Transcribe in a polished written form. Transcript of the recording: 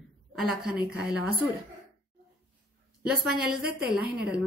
a la caneca de la basura. Los pañales de tela generalmente